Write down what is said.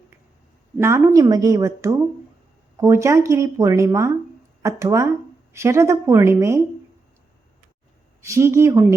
ನಾನು ನಿಮಗೆ ಇವತ್ತು ಕೋಜಾಗಿರಿ ಪೂರ್ಣಿಮಾ ಅಥವಾ ಶರದ ಪೂರ್ಣಿಮೆ, ಶೀಗಿ ಹುಣ್ಣಿಮೆ.